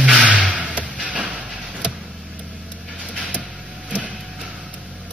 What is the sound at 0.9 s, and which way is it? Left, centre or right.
Vehicle, right.